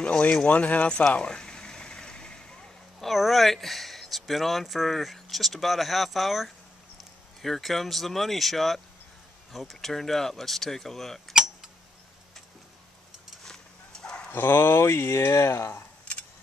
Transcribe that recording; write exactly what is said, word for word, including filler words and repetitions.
One half hour. All right, it's been on for just about a half hour. Here comes the money shot. I hope it turned out. Let's take a look. Oh yeah.